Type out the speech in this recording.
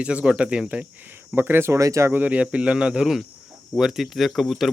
तिच्याच गोटात येत आहे. बकऱ्या सोडायच्या अगोदर या पिल्लांना धरून वरती तिथं कबूतर.